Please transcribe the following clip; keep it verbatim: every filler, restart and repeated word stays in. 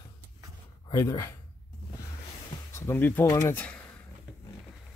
Right there. So don't be pulling it.